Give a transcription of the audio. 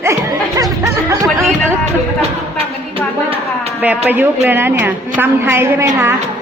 วันนี้นะคะหนูมาตำส้มตำกันที่วัดเลยนะคะ แบบประยุกต์เลยนะเนี่ยตำไทยใช่ไหมคะ?